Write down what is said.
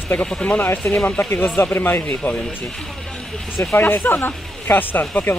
Tego Pokemona, a jeszcze nie mam takiego z dobrym IV, powiem ci. Jeszcze fajne jest Kasztana. Kasztan, Pokémon.